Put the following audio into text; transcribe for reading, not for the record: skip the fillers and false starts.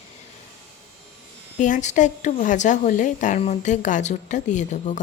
পেঁয়াজটা একটু ভাজা হলে তার মধ্যে গাজরটা দিয়ে দেবো।